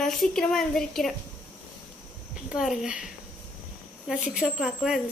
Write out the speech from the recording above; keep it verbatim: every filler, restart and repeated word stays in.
நான் சீக்கிரமாக எழுந்திரிக்கிறேன் பாருங்க. நான் சிக்ஸ் ஓ கிளாக்லாம்.